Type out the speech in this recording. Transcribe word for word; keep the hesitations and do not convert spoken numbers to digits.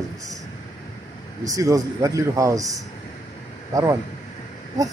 You see those that little house? That one.